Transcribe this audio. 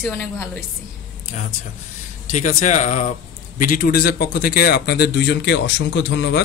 অনেক ভালো হয়েছে। আচ্ছা, ঠিক আছে। বিডি টুডেজের পক্ষ থেকে আপনাদের দুইজনকে অসংখ্য ধন্যবাদ।